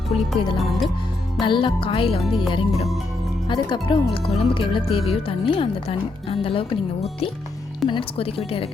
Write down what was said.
புளிப்பு இதெல்லாம் வந்து நல்லா காயில் வந்து இறங்கிடும். அதுக்கப்புறம் உங்களுக்கு குழம்புக்கு எவ்வளோ தேவையோ தண்ணி, அந்த அளவுக்கு நீங்கள் ஊற்றி மினிட்ஸ் கொதிக்க விட்டு இறக்கி.